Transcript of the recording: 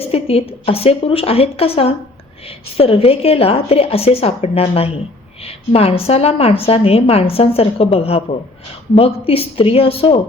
स्थितीत असे पुरुष आहेत का सांग? सर्व्हे केला तरी असे सापडणार नाही. माणसाला माणसाने माणसांसारखं बघावं, मग ती स्त्री असो.